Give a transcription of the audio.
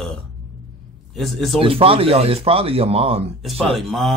It's only probably your mom. It's probably mom.